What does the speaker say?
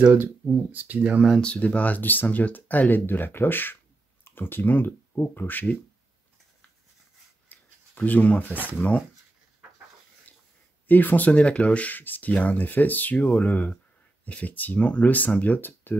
Où Spider-Man se débarrasse du symbiote à l'aide de la cloche. Donc il monte au clocher, plus ou moins facilement. Et ils font sonner la cloche, ce qui a un effet sur effectivement le symbiote.